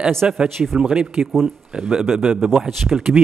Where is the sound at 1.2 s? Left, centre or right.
Centre.